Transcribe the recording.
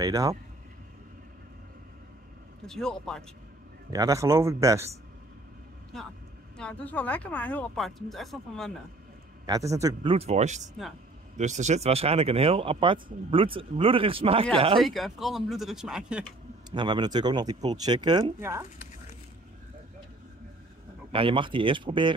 Tweede hap. Dat is heel apart. Ja, dat geloof ik best. Ja, het is wel lekker, maar heel apart. Je moet echt wel van wennen. Ja, het is natuurlijk bloedworst. Ja. Dus er zit waarschijnlijk een heel apart bloederig smaakje aan. Ja, zeker. Vooral een bloederig smaakje. Nou, we hebben natuurlijk ook nog die pulled chicken. Ja. Ja, je mag die eerst proberen.